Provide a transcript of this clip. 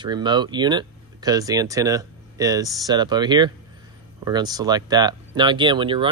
Remote unit, because the antenna is set up over here. We're going to select that. Now again, when you're running